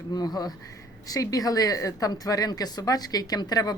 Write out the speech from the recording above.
Ще й бігали там тваринки, собачки, яким треба.